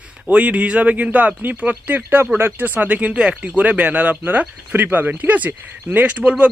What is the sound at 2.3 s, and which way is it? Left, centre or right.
Speech, right.